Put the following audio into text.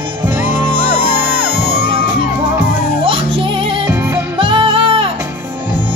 And I keep on walking for miles.